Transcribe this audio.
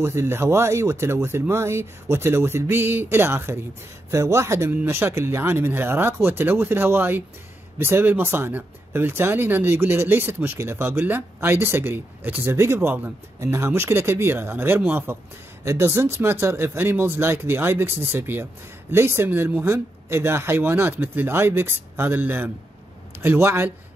الهوائي والتلوث المائي والتلوث البيئي إلى اخره. فواحدة من المشاكل اللي يعاني منها العراق هو التلوث الهوائي بسبب المصانع. فبالتالي هنا يقول لي ليست مشكلة، فأقول له I disagree، it is a big problem، انها مشكلة كبيرة، أنا غير موافق. It doesn't matter if animals like the ibex disappear. ليس من المهم إذا حيوانات مثل ال ibex، هذا الوعل.